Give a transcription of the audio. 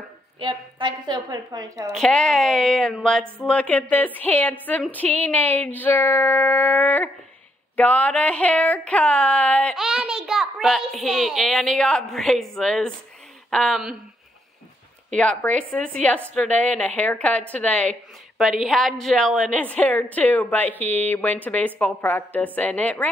Yep, I can still put a ponytail on. Okay, and let's look at this handsome teenager. Got a haircut. And he got braces. And he got braces. He got braces yesterday and a haircut today. But he had gel in his hair too, but he went to baseball practice and it rained.